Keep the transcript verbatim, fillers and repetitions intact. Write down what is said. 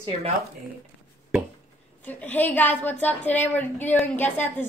To your mouth, Nate. Hey guys, what's up? Today we're doing Guess at the